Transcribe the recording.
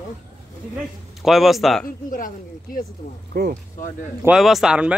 কয় বস্তা? কয় বস্তা হারুন ভাই?